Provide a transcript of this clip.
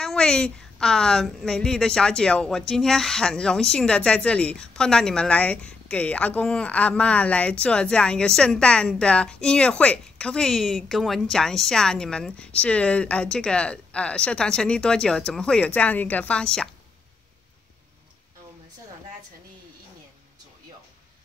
三位美丽的小姐，我今天很荣幸的在这里碰到你们，来给阿公阿嬷来做这样一个圣诞的音乐会，可不可以跟我们讲一下你们是这个社团成立多久？怎么会有这样一个发想？我们社团大概成立1年左右。